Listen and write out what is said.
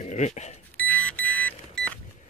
Alright.